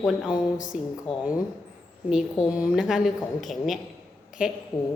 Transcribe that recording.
ควรเอาสิ่งของ มีคมนะคะหรือของแข็งเนี่ยแคะหู